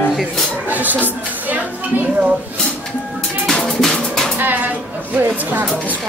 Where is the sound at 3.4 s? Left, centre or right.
Centre.